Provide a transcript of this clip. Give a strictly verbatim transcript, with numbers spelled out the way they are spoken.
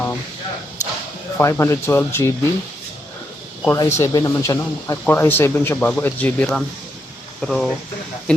five hundred twelve G B. Core i seven naman siya, no? Ay, Core i seven siya bago, eight G B RAM. Pero